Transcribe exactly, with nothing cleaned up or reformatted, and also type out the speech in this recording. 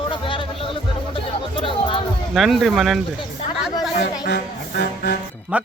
நன்றிம்மா, நன்றி.